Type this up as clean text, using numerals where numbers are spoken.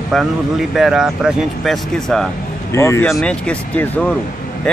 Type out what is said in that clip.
Para nos liberar para a gente pesquisar. Isso. Obviamente que esse tesouro é